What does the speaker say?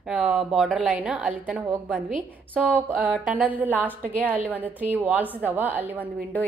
Border line, ಅಲ್ಲಿ ತನಕ ಹೋಗಿ ಬಂದ್ವಿ. ಸೊ ಟನಲ್ ಲಾಸ್ಟ್ಗೆ ಅಲ್ಲಿ ಒಂದು 3 ವಾಲ್ಸ್ ಇದಾವ, ಅಲ್ಲಿ ಒಂದು ವಿಂಡೋ.